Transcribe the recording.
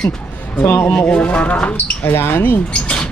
Sa mga kumukuha. Ala na eh.